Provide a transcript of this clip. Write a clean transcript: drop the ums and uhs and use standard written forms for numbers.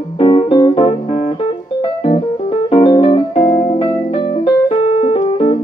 (no speech)